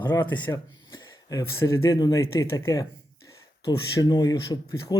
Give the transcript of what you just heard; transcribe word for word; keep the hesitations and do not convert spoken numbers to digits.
Гратися, е, всередину знайти таке товщиною, щоб підходило.